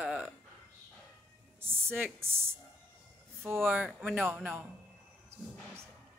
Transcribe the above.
6, 4, well, no.